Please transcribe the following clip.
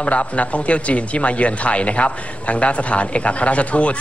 รับนักท่องเที่ยวจีนที่มาเยือนไทยนะครับ ทางด้านสถานเอกอัครราชทูต